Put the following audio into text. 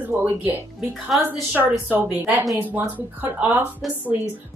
Is what we get. Because this shirt is so big, that means once we cut off the sleeves,